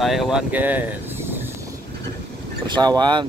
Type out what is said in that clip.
Taiwan guys. Persawahan.